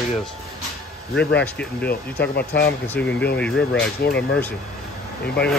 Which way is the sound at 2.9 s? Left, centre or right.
Centre.